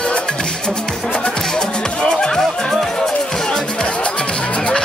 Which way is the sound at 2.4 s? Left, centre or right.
Centre.